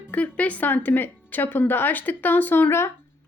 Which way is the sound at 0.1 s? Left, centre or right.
Left.